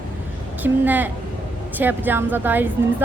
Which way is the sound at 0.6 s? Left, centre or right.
Centre.